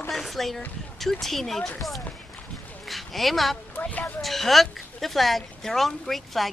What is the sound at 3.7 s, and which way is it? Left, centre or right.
Speech, left.